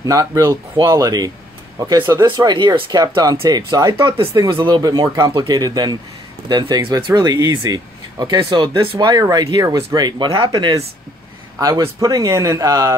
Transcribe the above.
Not real quality. Okay, so this right here is Kapton tape. So I thought this thing was a little bit more complicated than things, but it's really easy. Okay, so this wire right here was great. What happened is I was putting in